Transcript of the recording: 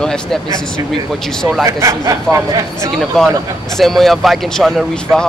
No half stepping since you reap what you sow like a seasoned farmer, seeking nirvana. The same way a Viking trying to reach Valhalla.